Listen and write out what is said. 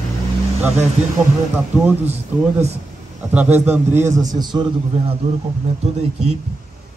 Através dele, cumprimento a todos e todas. Através da Andresa, assessora do governador, eu cumprimento toda a equipe.